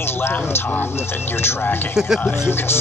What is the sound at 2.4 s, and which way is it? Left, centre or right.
Speech, left.